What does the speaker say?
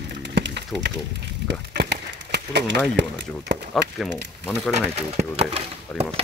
等々がほとんどないような状況、あっても免れない状況であります。